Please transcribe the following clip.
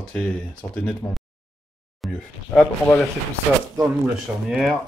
Sortait nettement mieux. Hop, on va verser tout ça dans le moule à charnière.